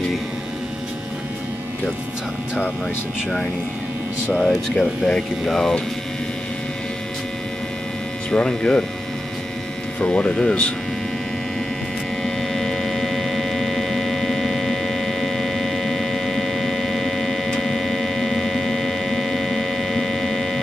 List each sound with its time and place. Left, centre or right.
4.4 s speech: centre
8.3 s speech: centre
9.9 s speech: centre
12.2 s hum: centre